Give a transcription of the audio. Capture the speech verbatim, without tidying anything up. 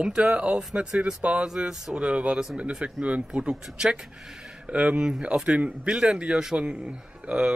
Kommt er auf Mercedes-Basis oder war das im Endeffekt nur ein Produktcheck? Ähm, auf den Bildern, die ja schon äh,